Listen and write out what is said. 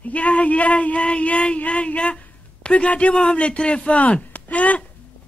Ya, ya, ya, ya, ya, ya. Regardez-moi le téléphone. Hein?